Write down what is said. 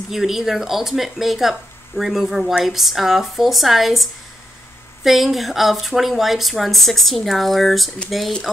Beauty. They're the Ultimate Makeup Remover Wipes. Full size thing of 20 wipes runs $16. They